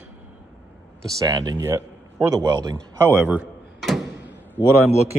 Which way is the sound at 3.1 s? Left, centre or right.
Right.